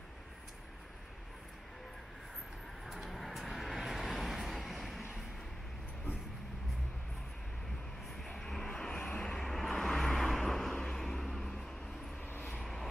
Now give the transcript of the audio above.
(no speech)